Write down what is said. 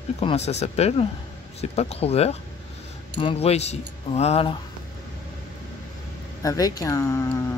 Comment ça s'appelle? C'est pas Crover. Mais on le voit ici. Voilà. Avec un.